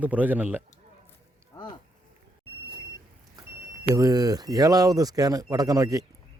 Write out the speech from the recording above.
பிரயோஜனம் இல்லை. இது 7வது ஸ்கேனு வடக்க நோக்கி.